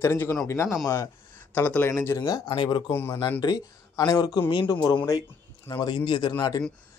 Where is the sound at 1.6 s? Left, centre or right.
Left.